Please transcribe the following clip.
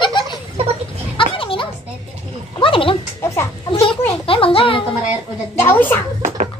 Apa ada minum? Apa ada minum? Nggak usah. Kamu kue. Memang enggak. Minum kamar air udah. Nggak usah.